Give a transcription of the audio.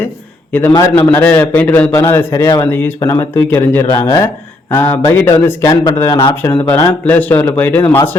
இது மாதிரி நம்ம நிறைய பெயிண்டர் வந்து பார்த்தீங்கன்னா அதை சரியாக வந்து யூஸ் பண்ணாமல் தூக்கி எறிஞ்சிடுறாங்க. பக்கெட்டை வந்து ஸ்கேன் பண்ணுறதுக்கான ஆப்ஷன் வந்து பார்த்தீங்கன்னா ப்ளே ஸ்டோரில் போயிட்டு இந்த மாஸ்டர்.